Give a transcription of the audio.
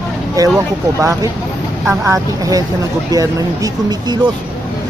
Ewan ko po bakit ang ating ahensya ng gobyerno hindi kumikilos.